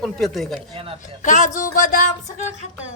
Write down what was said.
पण पेतय काय? काजू बदाम सगळं खात.